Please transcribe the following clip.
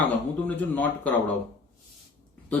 હું તમને જો નોટ કરાવડાવું તો.